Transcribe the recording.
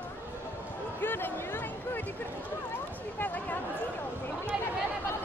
Good, and you? I'm good. Good. I actually felt like Al Pacino.